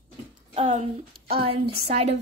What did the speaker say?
On the side of